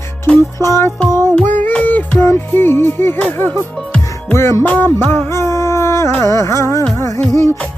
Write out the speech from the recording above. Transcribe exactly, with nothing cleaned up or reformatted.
To fly far away from here, where my mind.